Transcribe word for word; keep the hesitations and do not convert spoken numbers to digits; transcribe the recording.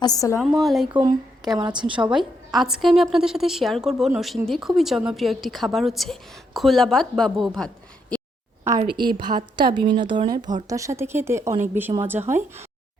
আসসালামু আলাইকুম, কেমন আছেন সবাই? আজকে আমি আপনাদের সাথে শেয়ার করব নরসিংদীর খুবই জনপ্রিয় একটি খাবার হচ্ছে খোলা ভাত বা বউ ভাত। আর এই ভাতটা বিভিন্ন ধরনের ভর্তার সাথে খেতে অনেক বেশি মজা হয়।